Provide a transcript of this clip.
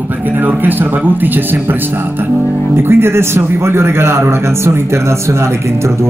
Perché nell'orchestra Bagutti c'è sempre stata. E quindi adesso vi voglio regalare una canzone internazionale che introduce.